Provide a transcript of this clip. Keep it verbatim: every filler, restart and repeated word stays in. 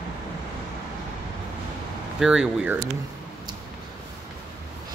Very weird.